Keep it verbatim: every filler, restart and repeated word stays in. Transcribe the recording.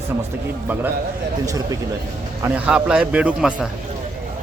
समजतं की बांगडा तीनशे रुपये किलो आहे. आणि हा आपला आहे बेडूक मासा.